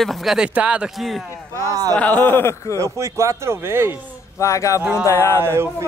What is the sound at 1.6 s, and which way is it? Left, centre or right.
Speech, right.